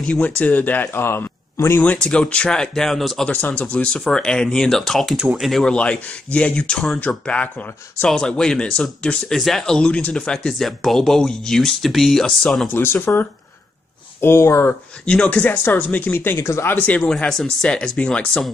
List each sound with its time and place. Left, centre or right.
0.4 s speech: left
1.8 s speech: centre
3.3 s speech: left; by 5.1 s centre
5.1 s speech: centre
5.4 s speech: centre
12.7 s speech: left
15.0 s speech: centre
16.3 s speech: left
16.7 s speech: centre
17.3 s speech: centre